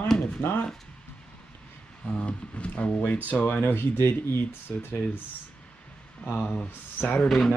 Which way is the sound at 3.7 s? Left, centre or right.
Left.